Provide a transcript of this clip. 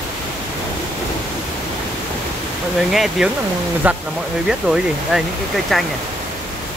Mọi người nghe tiếng là giật là mọi người biết rồi gì. Đây những cái cây chanh này.